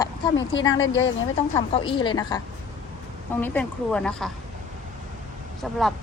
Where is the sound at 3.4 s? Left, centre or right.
Centre.